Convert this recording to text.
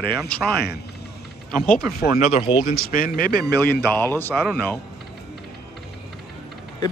I'm trying. I'm hoping for another holding spin, maybe $1 million. I don't know. If